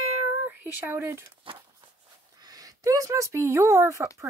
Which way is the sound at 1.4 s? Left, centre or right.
Right.